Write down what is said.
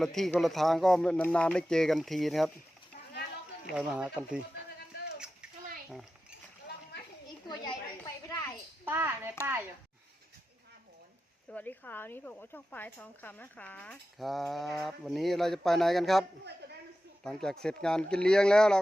ละที่คนละทางก็นานๆได้เจอกันทีนะครับ ได้มาหากันที อีกตัวใหญ่ไปไม่ได้ ป้าไหนป้าอยู่ สวัสดีค่ะวันนี้ผมก็ช่องปลายทองคำนะคะ ครับ วันนี้เราจะไปไหนกันครับ หลังจากเสร็จงานกินเลี้ยงแล้วเรา